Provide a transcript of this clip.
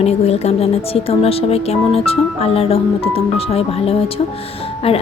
অনেক welcome জানাচ্ছি। তোমরা সবাই কেমন আছো? আল্লাহর রহমতে তোমরা সবাই ভালো আছো। আর